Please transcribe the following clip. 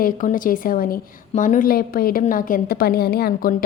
లేకుండా చేసావని. మను లేపేయడం నాకు ఎంత పని అని అనుకుంటాడు.